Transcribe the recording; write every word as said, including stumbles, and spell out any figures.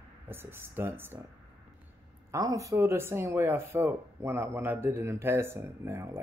That's a stunt stunt. I don't feel the same way I felt when I when I did it in passing now. Like.